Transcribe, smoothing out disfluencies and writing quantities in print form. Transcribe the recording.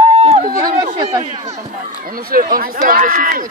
Он вообще тащит в этом матче. Он уже стал защиту.